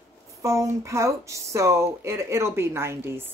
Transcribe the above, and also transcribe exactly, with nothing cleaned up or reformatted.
phone pouch, so it, it'll be nineties.